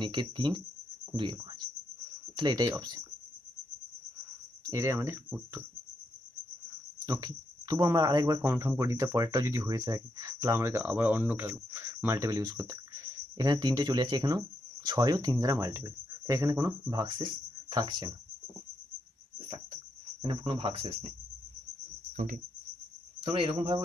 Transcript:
একে 3, 2 5। তাহলে এটাই অপশন, এটাই আমাদের উত্তর। ওকে, তবু আমরা আরেকবার কনফার্ম করে দিতে, পরেরটা যদি হয়ে থাকে তাহলে আমরা আবার অন্য কিছু মাল্টিপল ইউজ করতে হবে। এখানে তিনটে চলে যাচ্ছে, এখানেও 6ও 3 দ্বারা মাল্টিপল, তাই এখানে কোনো ভাগশেষ থাকছে না, এখানে কোনো ভাগশেষ নেই। ওকে, তোমরা এরকমভাবে।